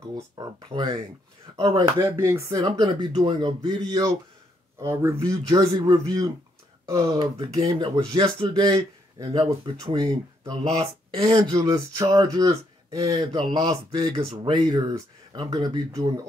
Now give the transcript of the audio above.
Broncos are playing. All right, that being said, I'm going to be doing a video review, jersey review of the game that was yesterday, and that was between the Los Angeles Chargers and the Las Vegas Raiders. I'm going to be doing an